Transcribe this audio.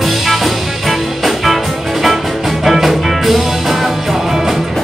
I just doing my job.